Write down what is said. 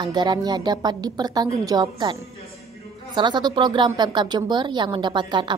Anggarannya dapat dipertanggungjawabkan. Salah satu program Pemkab Jember yang mendapatkan